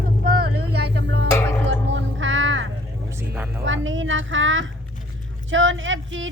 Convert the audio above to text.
ทูบเบอร์หรือยายจำลองไปสวดมนต์ค่ะ 4,000แล้ว วันนี้นะคะ เชิญ FC.